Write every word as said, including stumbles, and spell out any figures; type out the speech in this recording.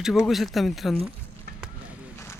बघू शकता मित्रांनो.